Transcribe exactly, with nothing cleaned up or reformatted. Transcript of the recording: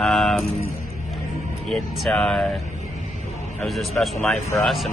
Um, it, uh, it was a special night for us.